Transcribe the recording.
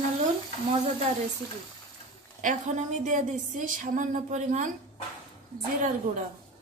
আলুর মজাদার রেসিপি। এখন আমি দিয়ে দিচ্ছি সামান্য পরিমাণ জিরার গুঁড়া।